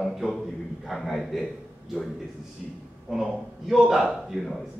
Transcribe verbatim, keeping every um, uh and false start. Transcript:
経っていうふうに考えて良いですし、このヨガっていうのはですね。